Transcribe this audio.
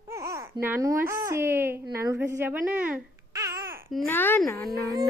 নানু আসছে, নানুর কাছে যাবে না? না না না।